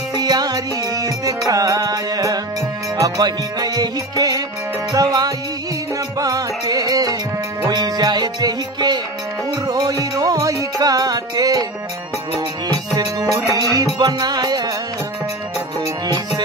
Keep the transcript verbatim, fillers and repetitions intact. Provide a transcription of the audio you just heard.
होशियारी दिखाय। अब ही न यही के दवाई न बाटे, होई जाए देही के उ रोई रोई काटे। रोगी से दूरी बनाया, रोगी से।